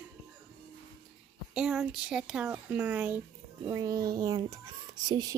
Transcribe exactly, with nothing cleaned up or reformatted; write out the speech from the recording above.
And check out my friend Sushi.